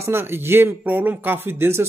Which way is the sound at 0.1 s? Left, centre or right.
Right.